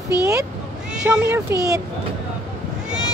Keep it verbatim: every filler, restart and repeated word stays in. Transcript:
Feet? Show me your feet.